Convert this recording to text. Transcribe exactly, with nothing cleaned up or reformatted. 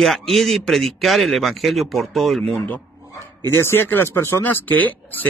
Ir y predicar el evangelio por todo el mundo. Y decía que las personas que se